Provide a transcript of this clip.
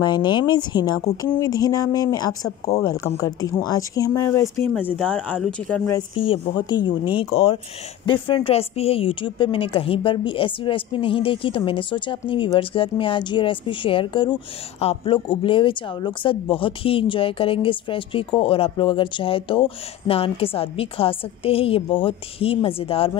My name is Hina, cooking with Hina में मैं आप सबको welcome करती हूँ। आज की हमारी रेसिपी है मज़ेदार आलू चिकन रेसिपी। ये बहुत ही यूनिक और डिफरेंट रेसिपी है। यूट्यूब पे मैंने कहीं पर भी ऐसी रेसिपी नहीं देखी, तो मैंने सोचा अपने व्यूअर्स के साथ मैं आज ये रेसिपी शेयर करूँ। आप लोग उबले हुए चावलों के साथ बहुत ही इंजॉय करेंगे इस रेसिपी को, और आप लोग अगर चाहे तो नान के साथ भी खा सकते हैं। ये बहुत ही मज़ेदार।